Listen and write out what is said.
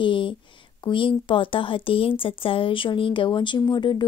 Ces kuv yeej pom tau hais tias yeej txawv txawv zoo li nkawd ua ntsej muag dub dub.